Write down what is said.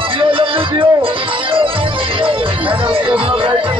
जियो lovely जियो। Madam की हौसला अफजाई।